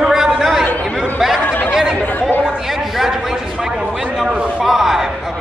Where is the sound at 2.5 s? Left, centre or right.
Centre.